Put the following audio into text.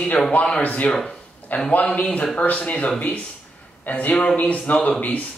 Either 1 or 0. And 1 means a person is obese, and 0 means not obese.